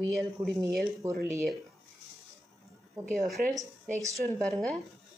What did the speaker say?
குடிமியல், பொருளியல். ஓகேவா friends? Next one பாருங்கள்.